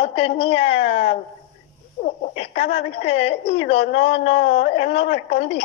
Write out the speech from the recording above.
Tenía, estaba, viste, ido, no, él no respondía.